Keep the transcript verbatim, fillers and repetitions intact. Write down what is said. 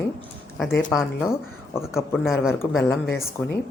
అదే పాన్లో ఒక కప్పున్నర వరకు బెల్లం వేసుకుని.